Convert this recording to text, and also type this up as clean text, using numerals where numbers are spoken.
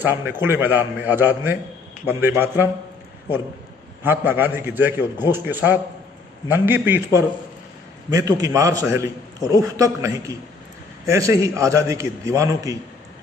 सामने खुले मैदान में आज़ाद ने वंदे मातरम और महात्मा गांधी की जय के उद्घोष के साथ नंगी पीठ पर मेतों की मार सह ली और उफ तक नहीं की। ऐसे ही आज़ादी के दीवानों की।